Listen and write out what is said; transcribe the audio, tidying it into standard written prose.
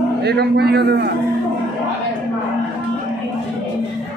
ये कंपनी का तो ना।